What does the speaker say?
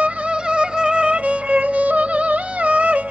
(no speech)